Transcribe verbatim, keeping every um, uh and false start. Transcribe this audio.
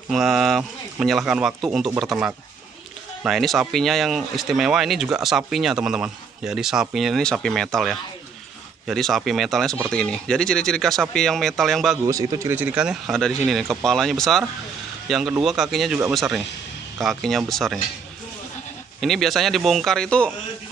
Menyalahkan waktu untuk berternak. Nah, ini sapinya yang istimewa, ini juga sapinya teman-teman. Jadi sapinya ini sapi metal ya. Jadi sapi metalnya seperti ini. Jadi ciri-ciri khas sapi yang metal yang bagus itu ciri-ciri khasnya ada di sini nih. Kepalanya besar, yang kedua kakinya juga besar nih. Kakinya besar nih. Ini biasanya dibongkar itu.